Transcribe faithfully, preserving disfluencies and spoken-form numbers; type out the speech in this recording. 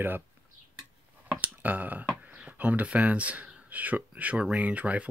Up uh, home defense, short, short range rifle.